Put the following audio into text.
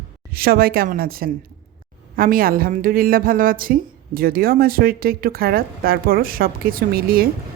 সবাই কেমন আছেন? আমি আলহামদুলিল্লাহ ভালো আছি। যদিও আমার শরীরটা একটু খারাপ, তারপরও সব কিছু মিলিয়ে।